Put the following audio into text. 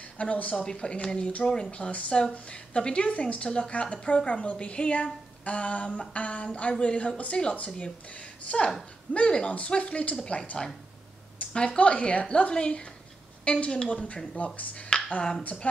And also I'll be putting in a new drawing class. So there'll be new things to look at. The programme will be here, and I really hope we'll see lots of you. So moving on swiftly to the playtime. I've got here lovely Indian wooden print blocks to play.